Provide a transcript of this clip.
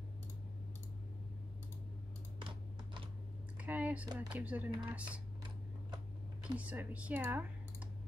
Okay, so that gives it a nice piece over here.